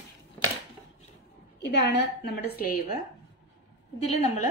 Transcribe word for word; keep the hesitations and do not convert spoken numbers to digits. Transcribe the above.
ഇതാണ് നമ്മുടെ സ്ലീവ്. ഇതിൽ നമ്മൾ